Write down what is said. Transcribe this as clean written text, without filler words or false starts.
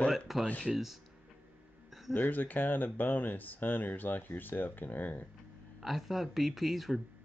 Butt punches. There's a kind of bonus hunters like yourself can earn. I thought BPs were.